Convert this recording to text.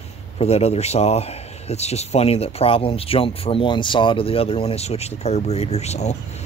For that other saw. It's just funny that problems jumped from one saw to the other when I switched the carburetor. So.